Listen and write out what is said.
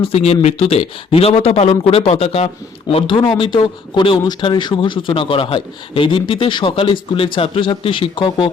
সিং এর মৃত্যুতে নীরবতা পালন করে পতাকা অর্ধনমিত করে অনুষ্ঠানের শুভ সূচনা করা হয়। এই দিনটিতে সকালে স্কুলের ছাত্রছাত্রী, শিক্ষক ও